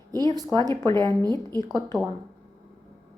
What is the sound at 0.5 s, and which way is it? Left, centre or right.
Speech, centre.